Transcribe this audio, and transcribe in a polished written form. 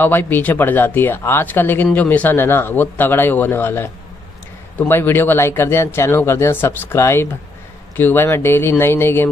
भाई पीछे पड़ जाती है। आज का लेकिन जो मिशन है ना वो तगड़ा ही होने वाला है। तुम भाई वीडियो को लाइक कर देना, चैनल को कर देना सब्सक्राइब, क्योंकि भाई मैं डेली नई नई गेम।